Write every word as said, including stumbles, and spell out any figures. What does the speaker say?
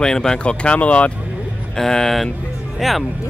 Play in a band called Kamelot, and yeah, I'm